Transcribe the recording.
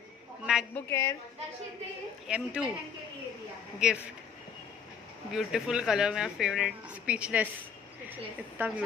MacBook Air M2 gift, beautiful colour, मेरा favourite, speechless, इतना।